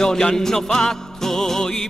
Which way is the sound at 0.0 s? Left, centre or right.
Left.